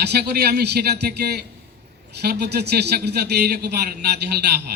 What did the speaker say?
আশা করি আমি সেটা থেকে সর্বোচ্চ চেষ্টা করি যাতে এইরকম আর নাজেহাল না হয়।